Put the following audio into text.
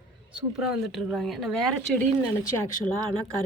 சூப்பராக வந்துட்டுருக்குறாங்க. நான் வேறு செடின்னு நினச்சேன் ஆக்சுவலாக, ஆனால்.